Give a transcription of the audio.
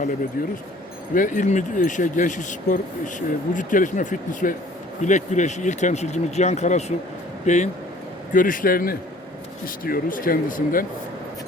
Talep ediyoruz. Ve Gençlik Spor, Vücut Gelişme Fitness ve Bilek Güreşi İl Temsilcimiz Cihan Karasu Bey'in görüşlerini istiyoruz kendisinden.